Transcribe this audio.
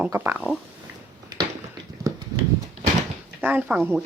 ของกระเป๋า ด้านฝั่งหู